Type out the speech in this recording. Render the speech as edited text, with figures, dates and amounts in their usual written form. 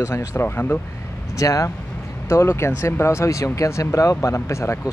2 años trabajando, ya todo lo que han sembrado, esa visión que han sembrado, van a empezar a